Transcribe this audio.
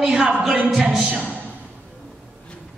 Have good intention.